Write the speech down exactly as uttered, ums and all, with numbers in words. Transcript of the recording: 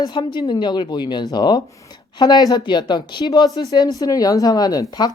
삼진 능력을 보이면서 한화에서 뛰었던 키버스 샘슨을 연상하는.